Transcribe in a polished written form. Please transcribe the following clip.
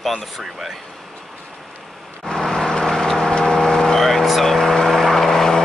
On the freeway. Alright, so.